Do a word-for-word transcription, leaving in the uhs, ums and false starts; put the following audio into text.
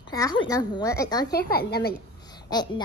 I don't know what. It does taste like lemonade. It.